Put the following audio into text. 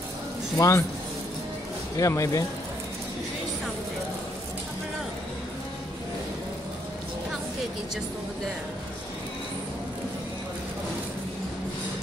One. Yeah, maybe. Try something. Have a look. Pancake is just over there.